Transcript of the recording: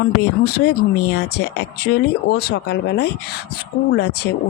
বেহুশ হয়ে ঘুমিয়ে আছে। অ্যাকচুয়ালি ও সকালবেলায় স্কুল আছে।